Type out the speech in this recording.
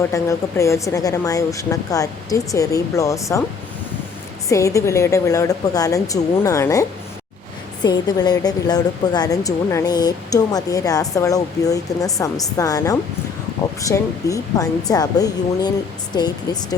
തോട്ടങ്ങൾക്ക് പ്രയോജനകരമായ ഉഷ്ണക്കാറ്റ് cherry blossom. Syed വിളയുടെ വിളവെടുപ്പ് കാലം ജൂണാണ്. സെയ്ത് വിളയുടെ വിളവെടുപ്പ് കാലം ജൂണാണ്. ഏറ്റവും അധികം രാസവളം ഉപയോഗിക്കുന്ന സംസ്ഥാനം option B Punjab. Union state list.